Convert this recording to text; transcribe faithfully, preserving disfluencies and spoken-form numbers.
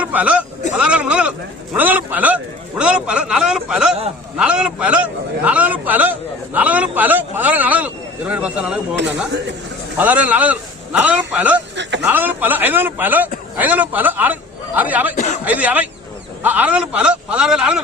రూపాయలు, పదహారు వేల మూడు వందలు, మూడు వందల రూపాయలు, మూడు వందల రూపాయలు, నాలుగు వందల రూపాయలు, నాలుగు వందల రూపాయలు, నాలుగు వందల రూపాయలు, నాలుగు వందల రూపాయలు, పదహారు నాలుగు వందలు, ఇరవై ఏడు బస్తాలు అలాగే బాగుందన్న. పదహారు వేల నాలుగు వందలు, నాలుగు వందల రూపాయలు, నాలుగు వందల రూపాయలు, ఐదు వందల రూపాయలు, ఐదు వందల రూపాయలు, ఆరు ఆరు యాభై, ఐదు యాభై, ఆ, ఆరు వందల రూపాయలు, పదహారు వేల ఆరు వందలు.